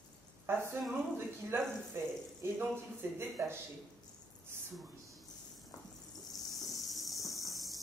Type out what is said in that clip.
À ce monde qu'il a vu faire et dont il s'est détaché, sourit.